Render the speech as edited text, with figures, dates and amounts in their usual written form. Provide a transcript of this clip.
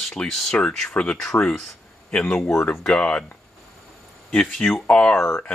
Search for the truth in the Word of God. If you are